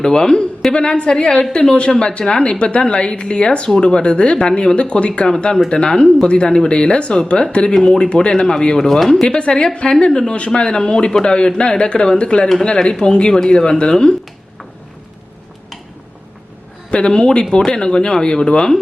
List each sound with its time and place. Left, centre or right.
0.0 s speech: centre
9.0 s speech: centre
9.2 s speech: left
16.9 s speech: left